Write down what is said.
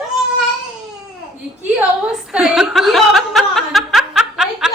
এ কি অবস্থা, এ কি অপমান, এ কি।